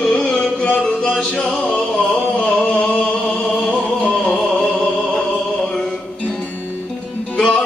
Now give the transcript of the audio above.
Kardeş.